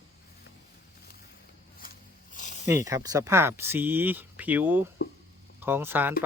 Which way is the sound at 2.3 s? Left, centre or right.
Centre.